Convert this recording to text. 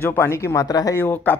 जो पानी की मात्रा है वो काफ़ी।